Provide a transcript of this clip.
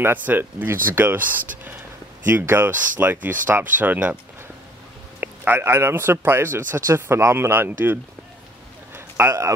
That's it. You just ghost. You ghost. Like, you stop showing up. I'm surprised it's such a phenomenon, dude.